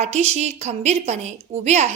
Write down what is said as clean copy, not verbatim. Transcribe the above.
पाठीशी खंबीरपणे उभे आहे.